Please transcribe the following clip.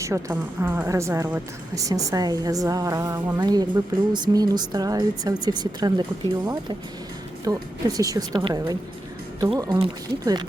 Що там Reserved, Sinsay, Zara, вони якби плюс-мінус стараються ці всі тренди копіювати, то 1100 гривень. То Мохіто якби.